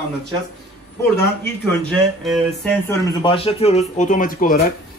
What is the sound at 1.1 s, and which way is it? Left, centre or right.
Speech, centre.